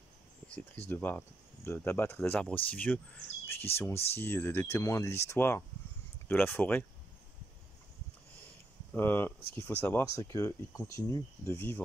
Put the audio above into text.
Et c'est triste de voir d'abattre des arbres aussi vieux, puisqu'ils sont aussi des témoins de l'histoire de la forêt. Ce qu'il faut savoir, c'est qu'ils continuent de vivre.